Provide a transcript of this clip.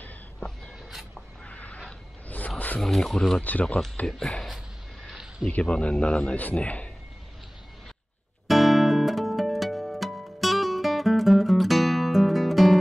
さすがにこれは散らかって生け花にならないですね。